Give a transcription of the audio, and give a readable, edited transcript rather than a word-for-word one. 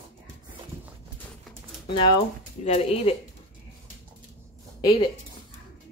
No, you got to eat it. Eat it.